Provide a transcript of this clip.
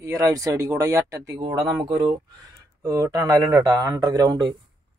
ഈ റൈറ്റ് സൈഡിൽ കൂടെ ഈ അറ്റത്തിൽ കൂടെ നമുക്കൊരു ടണലുണ്ട് കേട്ടോ, അണ്ടർഗ്രൗണ്ട്.